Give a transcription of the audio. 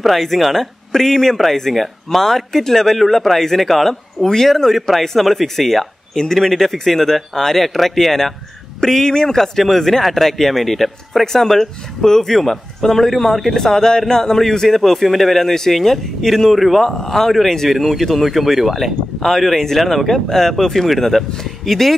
Pricing ആണ് premium pricing. Market ലെവലിലുള്ള പ്രൈസിനേക്കാളും ഉയർന്ന ഒരു പ്രൈസ് നമ്മൾ ഫിക്സ് ചെയ്യുക. എന്തിനു വേണ്ടിയിട്ടാണ് ഫിക്സ് ചെയ്യുന്നത്? ആരെ അട്രാക്ട് ചെയ്യാനാ? പ്രീമിയം കസ്റ്റമേഴ്സിനെ അട്രാക്ട് ചെയ്യാൻ വേണ്ടിയിട്ട്. For example perfume. ഇപ്പോൾ നമ്മളൊരു മാർക്കറ്റിൽ സാധാരണ നമ്മൾ യൂസ് ചെയ്യുന്ന പെർഫ്യൂമിന്റെ വില എന്ന് വെച്ച് കഴിഞ്ഞാൽ 200 രൂപ ആ ഒരു റേഞ്ച് വരും, 199 രൂപ അല്ലേ, ആ ഒരു റേഞ്ചിലാണ് നമുക്ക് പെർഫ്യൂം കിട്ടുന്നത്. ഇതേ